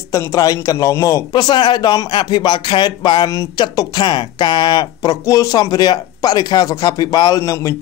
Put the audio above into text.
ស្ទឹងត្រែងកន្លងមក។ ប្រសាសន៍ឯកឧត្តមអភិបាលខេត្តបានចាត់ទុកថា ការប្រគល់សម្ភារៈបរិក្ខារសុខាភិបាលនិងបញ្